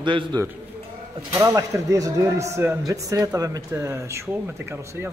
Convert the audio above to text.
Deze deur. Het verhaal achter deze deur is een wedstrijd dat we met de school, met de carrosserie.